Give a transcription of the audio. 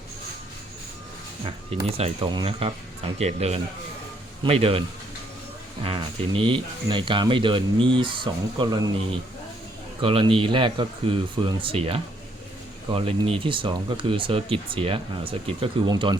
อ่ะทีนี้ใส่ตรงนะครับ สังเกตเดิน ไม่เดิน ทีนี้ในการไม่เดินมี 2 กรณี กรณีแรกก็คือเฟืองเสีย กรณีที่ 2 ก็คือ circuit เสียcircuit ก็คือวงจร